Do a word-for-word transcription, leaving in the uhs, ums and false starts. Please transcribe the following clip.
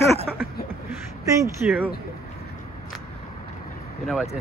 Thank you. You know what's